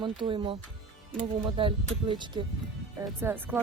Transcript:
Монтуємо нову модель теплички. Це склад.